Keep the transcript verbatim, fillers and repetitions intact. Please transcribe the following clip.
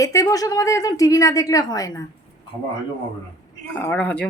খেতে বসো, তোমাদের একদম টিভি না দেখলে হয় না। খাবার হজম হবে না। খাবার হজম।